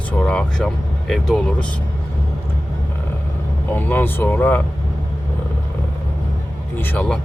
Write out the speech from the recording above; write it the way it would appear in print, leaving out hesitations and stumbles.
Sonra akşam evde oluruz. Ondan sonra inşallah.